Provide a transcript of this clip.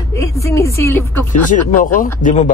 Eh, sinisilip ko pa. Sinisilip mo ako? Di mo ba?